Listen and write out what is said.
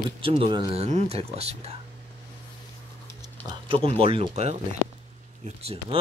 여기쯤 놓으면 될 것 같습니다. 아, 조금 멀리 놓을까요? 네. 요쯤.